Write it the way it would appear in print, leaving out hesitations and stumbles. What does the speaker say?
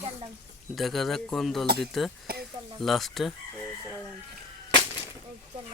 দেখা যাক কোন দল দিতে লাস্টে।